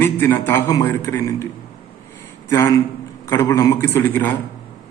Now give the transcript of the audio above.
நினைத்து நான் தாகமாக இருக்கிறேன் என்று தான் கடவுள் நமக்கு சொல்லுகிறார்.